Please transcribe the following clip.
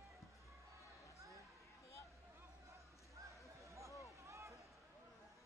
Pull up.